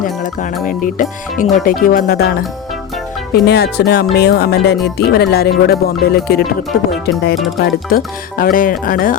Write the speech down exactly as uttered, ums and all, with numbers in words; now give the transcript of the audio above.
ഞങ്ങളെ കാണാൻ വേണ്ടിയിട്ട് ഇങ്ങോട്ടേക്ക് വന്നതാണ്. പിന്നെ അച്ഛനും അമ്മയും അമ്മേന്റെ അനിയത്തി ഇവരെല്ലാവരും കൂടെ ബോംബെയിലേക്ക് ഒരു ട്രിപ്പ് പോയിട്ടുണ്ടായിരുന്നു. അപ്പോൾ അടുത്ത് അവിടെ ആണ്.